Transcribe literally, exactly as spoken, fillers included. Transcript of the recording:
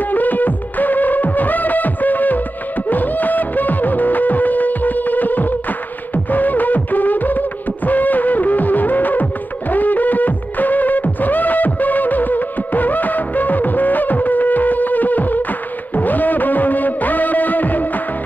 (no speech)